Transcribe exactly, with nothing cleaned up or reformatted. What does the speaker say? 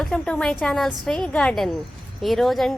Welcome to my channel Sri Garden. ఈరోజు.